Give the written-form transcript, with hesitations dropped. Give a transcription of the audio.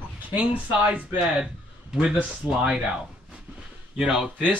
King size bed with a slide out. You know, this